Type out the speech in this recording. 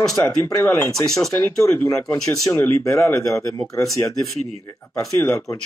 Stati in prevalenza i sostenitori di una concezione liberale della democrazia a definire, a partire dal concetto